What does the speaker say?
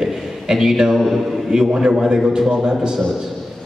And you know, you wonder why they go 12 episodes.